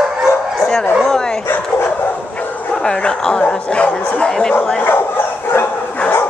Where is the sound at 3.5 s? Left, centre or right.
Centre.